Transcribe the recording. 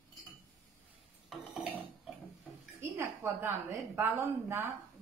I nakładamy balon na